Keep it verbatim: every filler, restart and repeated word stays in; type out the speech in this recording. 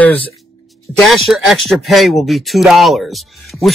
Dasher extra pay will be two dollars, which